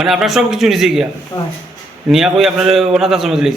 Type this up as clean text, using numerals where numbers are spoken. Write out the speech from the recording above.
মানে আপনার সব কিছু নিচে গিয়া? হয়। নিয়া কই আপনার অনাথ আশ্রমে দিলেছে।